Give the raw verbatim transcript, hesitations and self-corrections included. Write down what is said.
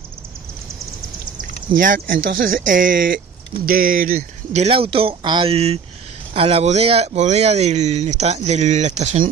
Ya, entonces eh, del, del auto al, a la bodega, bodega del, de la estación.